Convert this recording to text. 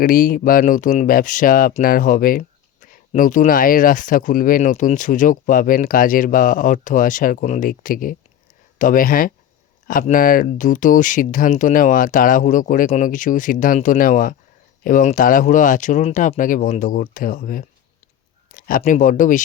বা নতুন ব্যবসা আপনার হবে, নতুন আয়ের রাস্তা খুলবে, নতুন সুযোগ পাবেন কাজের বা অর্থ আসার কোনো দিক থেকে। তবে হ্যাঁ, আপনার দ্রুত সিদ্ধান্ত নেওয়া, তাড়াহুড়ো করে কোনো কিছু সিদ্ধান্ত নেওয়া এবং তাড়াহুড়ো আচরণটা আপনাকে বন্ধ করতে হবে। আপনি বড্ড বেশি।